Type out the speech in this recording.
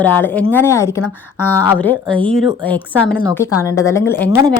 ഒരാൾ എങ്ങനെയായിരിക്കണം അവർ ഈ ഒരു എക്സാമിനെ നോക്കി കാണേണ്ടത്, അല്ലെങ്കിൽ എങ്ങനെ?